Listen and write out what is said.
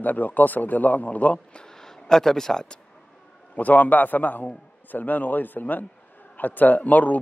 بن أبي وقاص رضي الله عنه وأرضاه أتى بسعد، وطبعا بعث معه سلمان وغير سلمان حتى مروا.